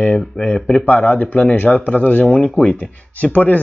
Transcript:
preparado e planejado para trazer um único item. Se, por